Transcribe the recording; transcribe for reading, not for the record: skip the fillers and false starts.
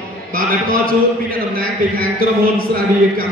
បាទដែលផ្ដល់ជូនពីអ្នកតំណាងពីខាងក្រុមហ៊ុនស្រាបៀរ។